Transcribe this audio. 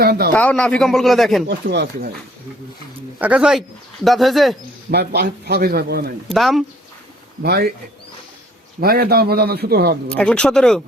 তাও নাভি কম্বল গুলো দেখেন। কষ্ট আছে ভাই। আকাশ ভাই, দাঁত হয়েছে? ভাই, ফাঁক হয়েছে ভাই, পড়ে নাই। দাম? ভাই, এর দাম 17,000 দেবো। 1,17,000।